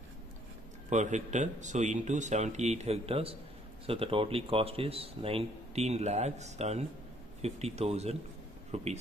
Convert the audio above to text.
Per hectare. So into 78 hectares. So the total cost is 19 lakhs and 50,000 rupees.